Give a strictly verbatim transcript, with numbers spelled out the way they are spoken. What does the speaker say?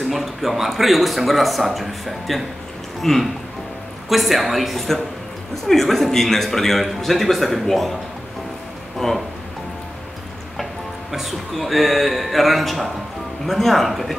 È molto più amaro. Però io questo ancora l'assaggio in effetti. Eh. Mm. Questo è amarissimo. Questa, questa, questa è Guinness praticamente. Senti questa che è buona. Oh. Ma è succo, è, è aranciata. Ma neanche, è